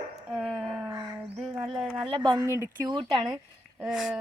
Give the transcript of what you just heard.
ഇത് നല്ല നല്ല ഭംഗിയുണ്ട്, ക്യൂട്ടാണ്.